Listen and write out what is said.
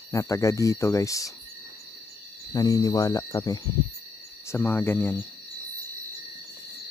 Na taga dito guys. Naniniwala kami sa mga ganyan.